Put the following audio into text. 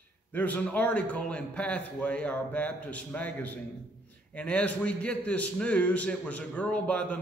There's an article in Pathway, our Baptist magazine, and as we get this news, it was a girl by the